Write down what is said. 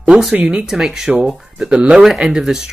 Also, you need to make sure that the lower end of the